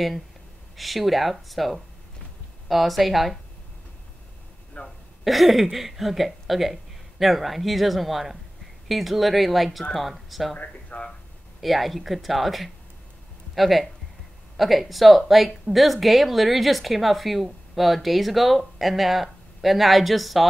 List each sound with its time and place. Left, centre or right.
0.7 s speech: centre
4.8 s speech: left
5.2 s speech: centre
10.6 s speech: left
11.6 s speech: centre